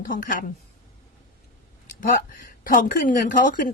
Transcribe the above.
ทองคำ เพราะทองขึ้นเงินเขาก็ขึ้น